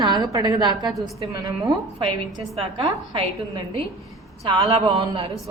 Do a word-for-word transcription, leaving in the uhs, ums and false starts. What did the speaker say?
నాగపడగ దాకా చూస్తే మనము ఫైవ్ ఇంచెస్ దాకా హైట్ ఉందండి. చాలా బాగున్నారు.